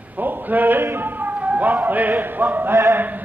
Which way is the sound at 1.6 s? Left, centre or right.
Right.